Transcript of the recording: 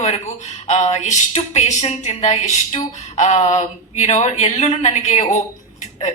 ವರೆಗೂ ಎಷ್ಟು ಪೇಷಂಟ್ ಇಂದ, ಎಷ್ಟು ಎಲ್ಲೂ ನನಗೆ.